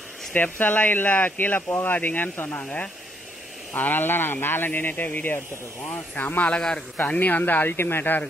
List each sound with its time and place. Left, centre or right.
0.3 s speech: left
2.3 s a man's voice: left
2.6 s speech: left
3.7 s speech: left
7.6 s a man's voice: left
8.0 s speech: left